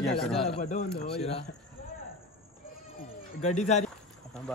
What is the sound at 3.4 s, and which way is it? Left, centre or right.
Speech, left.